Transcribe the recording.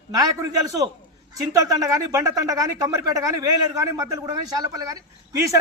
నాయకునికి తెలుసు. చింతల తండ కానీ, బండతండ కానీ, కమ్మరిపేట కానీ, వేలేరు కానీ, మద్దెలగూడ కానీ, శాలపల్లి కానీ, పీసర.